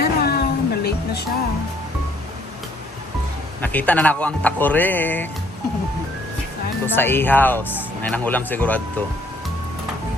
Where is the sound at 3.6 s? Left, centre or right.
Centre.